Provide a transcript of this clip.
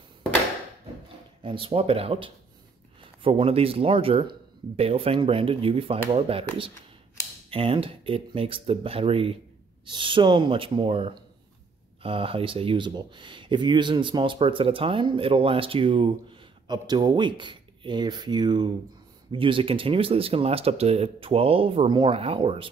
And swap it out for one of these larger Baofeng branded UV-5R batteries, and it makes the battery so much more, how do you say, usable. If you use it in small spurts at a time, it'll last you up to a week. If you use it continuously, this can last up to 12 or more hours.